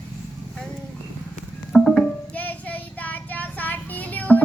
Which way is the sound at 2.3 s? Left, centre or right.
Left.